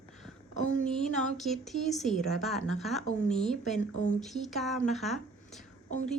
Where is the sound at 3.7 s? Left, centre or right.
Left.